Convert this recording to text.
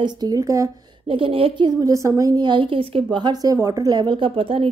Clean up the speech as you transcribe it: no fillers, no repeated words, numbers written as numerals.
Steel का है, लेकिन एक चीज़ मुझे समझ नहीं आई कि इसके बाहर से वाटर लेवल का पता नहीं।